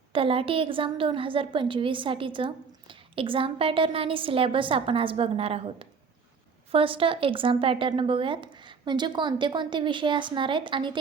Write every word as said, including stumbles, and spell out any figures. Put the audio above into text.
तलाठी एक्झाम दोन हजार पंचवीससाठीचं एक्झाम पॅटर्न आणि सिलेबस आपण आज बघणार आहोत. First exam pattern बघूयात, म्हणजे कोणते कोणते विषय असणार आहेत आणि ते.